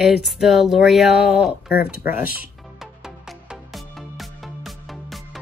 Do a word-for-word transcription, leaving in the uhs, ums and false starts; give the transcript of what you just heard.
It's the L'Oreal curved brush.